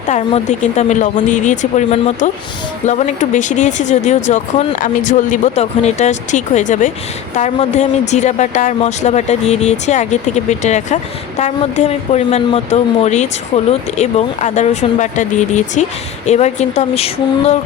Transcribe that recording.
তার মধ্যে কিন্তু আমি লবণ দিয়ে দিয়েছি পরিমাণ মতো। লবণ একটু বেশি দিয়েছি যদিও, যখন আমি ঝোল দিব তখন এটা ঠিক হয়ে যাবে। তার মধ্যে আমি জিরা বাটা আর মশলা বাটা দিয়ে দিয়েছি আগে থেকে বেটে রাখা। তার মধ্যে আমি পরিমাণ মতো মরিচ, হলুদ এবং আদা রসুন বাটা দিয়ে দিয়েছি। এবার কিন্তু আমি সুন্দর